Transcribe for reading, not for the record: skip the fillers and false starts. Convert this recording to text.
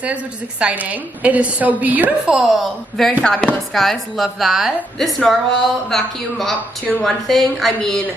Which is exciting. It is so beautiful. Very fabulous, guys. Love that. This Narwal vacuum mop 2-in-1 thing, I mean,